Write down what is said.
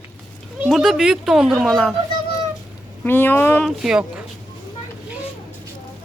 Burada büyük dondurmalar. Minyon yok.